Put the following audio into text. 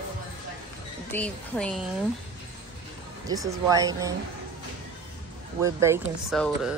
Deep clean. This is whitening with baking soda.